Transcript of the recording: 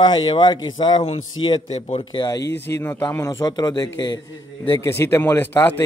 Vas a llevar quizás un 7, porque ahí sí notamos nosotros de que sí te molestaste.